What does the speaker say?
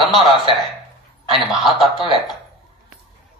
గ్రంథం రాశారు ఆయన. ఆయన మహాతత్వవేత్త.